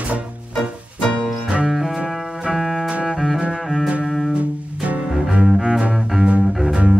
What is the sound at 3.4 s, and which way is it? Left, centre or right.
Music, centre.